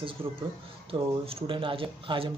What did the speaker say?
Group. तो student आज हम।